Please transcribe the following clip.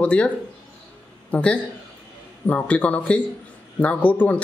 Over there. Okay, now click on OK. Now go to on.